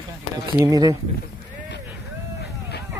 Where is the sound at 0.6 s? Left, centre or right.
Right.